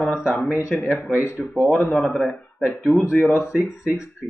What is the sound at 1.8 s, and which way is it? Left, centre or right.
A man's voice, centre.